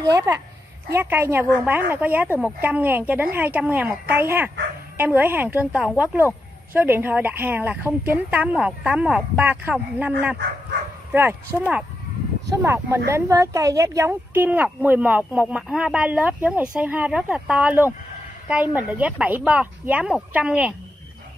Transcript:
Ghép á. Giá cây nhà vườn bán là có giá từ 100.000 cho đến 200.000 một cây ha. Em gửi hàng trên toàn quốc luôn. Số điện thoại đặt hàng là 0981 81 3055. Rồi số 1. Số 1 mình đến với cây ghép giống Kim Ngọc 11, một mặt hoa ba lớp, giống này xây hoa rất là to luôn. Cây mình được ghép 7 bo, giá 100.000.